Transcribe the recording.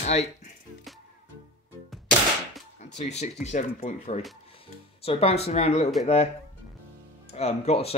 8 and 267.3. So bouncing around a little bit there. Got to